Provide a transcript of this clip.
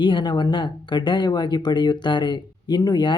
ಈ ಹಣವನ್ನು ಕಡ್ಡಾಯವಾಗಿ ಪಡೆಯುತ್ತಾರೆ. ಇನ್ನು.